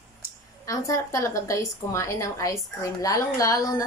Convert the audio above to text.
Ang sarap talaga guys kumain ng ice cream, lalong-lalo na.